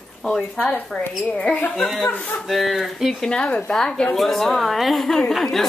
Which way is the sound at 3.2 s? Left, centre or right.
Left.